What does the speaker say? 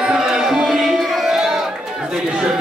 Cooney. This nigga.